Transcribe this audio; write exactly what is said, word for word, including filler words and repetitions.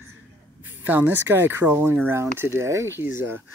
Found this guy crawling around today. He's a